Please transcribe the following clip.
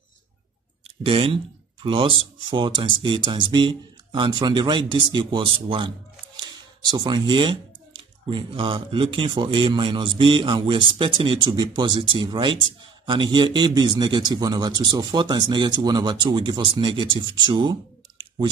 Then plus 4 times a times b, and from the right this equals 1. So from here we are looking for a minus b, and we're expecting it to be positive, right? And here ab is negative 1 over 2, so 4 times negative 1 over 2 will give us negative 2, which